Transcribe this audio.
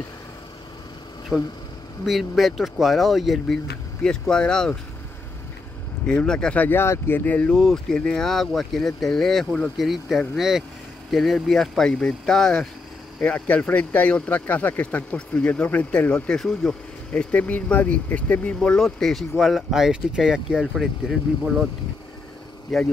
Son 1000 metros cuadrados, 10.000 pies cuadrados. Tiene una casa allá, tiene luz, tiene agua, tiene teléfono, tiene internet, tiene vías pavimentadas. Aquí al frente hay otra casa que están construyendo al frente del lote suyo. Este mismo lote es igual a este que hay aquí al frente, es el mismo lote. Le